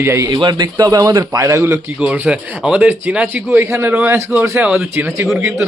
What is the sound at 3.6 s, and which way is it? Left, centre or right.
Speech, right.